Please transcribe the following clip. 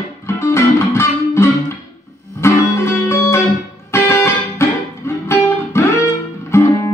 (no speech)